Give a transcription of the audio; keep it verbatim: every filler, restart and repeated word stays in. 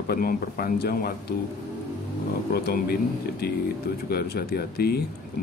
Dapat memperpanjang waktu protrombin, jadi itu juga harus hati-hati.